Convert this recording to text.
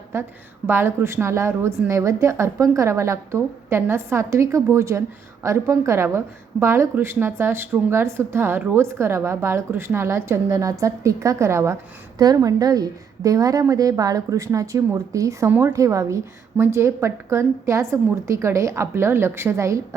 लागतात. बाळकृष्णाला रोज नैवेद्य अर्पण करावा लागतो. त्यांना सात्विक भोजन अर्पण करावं. बाळकृष्णाचा शृंगारसुद्धा रोज करावा. बाळकृष्णाला चंदनाचा टीका करावा. तर मंडळी, देव्हाऱ्यामध्ये बाळकृष्णाची मूर्ती समोर ठेवावी, म्हणजे पटकन त्याच मूर्तीकडे आपलं लक्ष जाईल.